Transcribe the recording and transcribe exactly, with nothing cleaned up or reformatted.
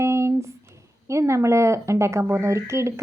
Friends, ഇത് നമ്മൾ ഉണ്ടാക്കാൻ പോകുന്ന ഒരു കിടുക്ക.